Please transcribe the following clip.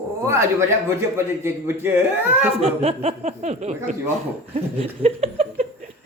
อ้ยอายุบ่ได้บ่เชื่อบ่เชื่อบ่เชื่อบ่เขาสิเว้า